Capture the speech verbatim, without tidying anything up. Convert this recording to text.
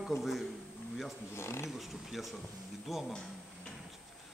Коли, ну, ясно, зрозуміло, що п'єса відома.